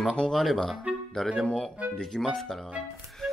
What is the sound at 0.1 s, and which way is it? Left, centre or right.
Speech, centre.